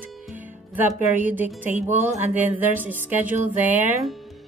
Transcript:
the periodic table, and then there's a schedule there.